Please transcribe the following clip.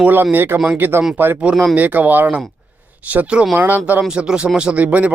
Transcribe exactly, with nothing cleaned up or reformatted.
మూలం ఏకమంకితం పరిపూర్ణం ఏకవారణం. శత్రు మరణాంతరం శత్రు సమస్యతో ఇబ్బంది.